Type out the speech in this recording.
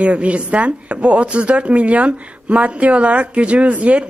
Bizden. Bu 34 milyon maddi olarak gücümüz yetmiyor.